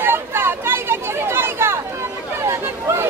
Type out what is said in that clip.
Caiga quien caiga.